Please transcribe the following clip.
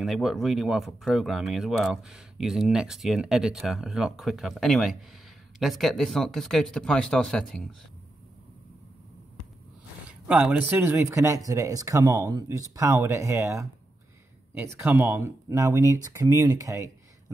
And they work really well for programming as well, using Nextion Editor. It's a lot quicker. But anyway, let's get this on. Let's go to the Pi-Star settings. Right, well, as soon as we've connected it, it's come on. We've powered it here. It's come on. Now we need to communicate.